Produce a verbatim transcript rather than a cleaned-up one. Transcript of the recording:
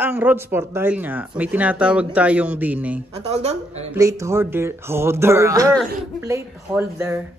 Ang Roadsport dahil nga may tinatawag tayong dine. Ang tawag doon? Plate holder. Holder. Plate holder.